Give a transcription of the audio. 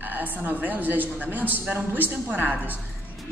Essa novela, Os Dez Mandamentos, tiveram duas temporadas.